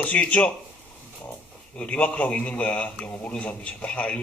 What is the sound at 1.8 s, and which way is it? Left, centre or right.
A man's voice, left.